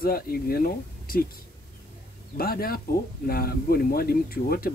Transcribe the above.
Ili neno tiki. Baada ya hapo naambiwa ni mwadi mtu yoyote.